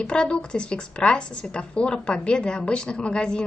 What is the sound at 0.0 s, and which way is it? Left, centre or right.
A woman's voice, centre.